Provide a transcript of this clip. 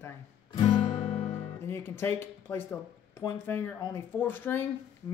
Then you can place the point finger on the fourth string,